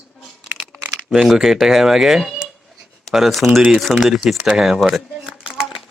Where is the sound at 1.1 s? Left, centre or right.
Centre.